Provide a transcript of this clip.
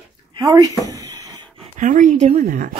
How are you doing that?